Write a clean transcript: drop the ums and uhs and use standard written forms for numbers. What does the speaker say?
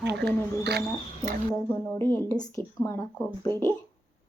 ಹಾಗೆಯೇ ವಿಡಿಯೋನ ಎಂಡ್ವರೆಗೂ ನೋಡಿ, ಎಲ್ಲೂ ಸ್ಕಿಪ್ ಮಾಡೋಕ್ಕೆ ಹೋಗಬೇಡಿ.